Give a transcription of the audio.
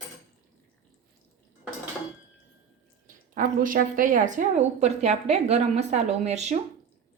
આપણું શાક તૈયાર છે. હવે ઉપરથી આપણે ગરમ મસાલો ઉમેરશું.